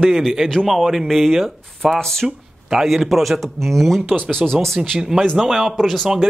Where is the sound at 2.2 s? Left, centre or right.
Centre.